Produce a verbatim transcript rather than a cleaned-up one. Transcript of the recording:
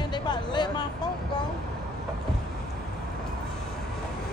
They about to let my folk go.